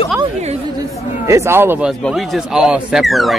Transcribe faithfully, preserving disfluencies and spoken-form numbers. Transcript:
All here, is it just you? It's all of us, but we just all separate right.